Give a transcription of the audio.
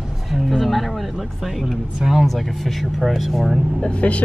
Doesn't matter what it looks like. But it sounds like a Fisher-Price horn. The Fisher.